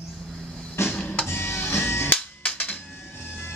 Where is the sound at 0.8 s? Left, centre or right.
Left.